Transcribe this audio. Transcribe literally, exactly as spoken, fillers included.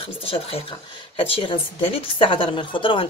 خمسطاش دقيقة. هادشي اللي غنسد عليه ديك الساعة نرمي الخضرة.